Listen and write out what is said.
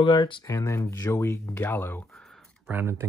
Bogaerts, and then Joey Gallo. Rounding things.